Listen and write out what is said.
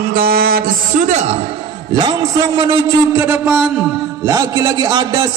Angkat sudah, langsung menuju ke depan. Lagi-lagi ada.